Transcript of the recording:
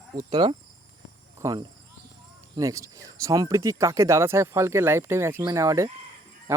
Uttarakhand. Next, সম্প্রতি কাকে দাদা সাহেব ফালকে life time achievement অ্যাওয়ার্ডে?